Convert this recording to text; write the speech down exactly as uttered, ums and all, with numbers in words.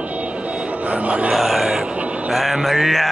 I'm alive. I'm alive.